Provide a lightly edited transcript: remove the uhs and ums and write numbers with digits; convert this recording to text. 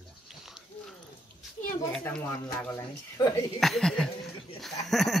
यहाँ बसेर। मन लागला नि।